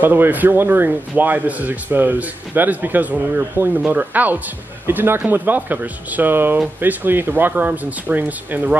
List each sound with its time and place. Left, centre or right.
0.0 s speech: right